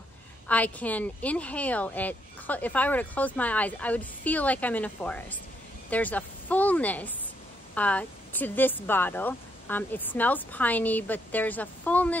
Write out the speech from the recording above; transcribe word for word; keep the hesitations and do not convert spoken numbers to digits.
I can inhale it. If I were to close my eyes, I would feel like I'm in a forest. There's a fullness uh, to this bottle. Um, it smells piney, but there's a fullness.